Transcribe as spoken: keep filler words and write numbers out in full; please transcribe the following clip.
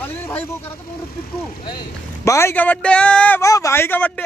भाई वो करा था भाई का बर्थडे है, वो भाई का बर्थडे।